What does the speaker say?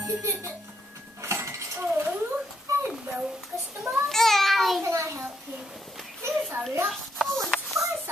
Oh, hello, customer. How can I help you? Please hurry up. Oh, it's twice.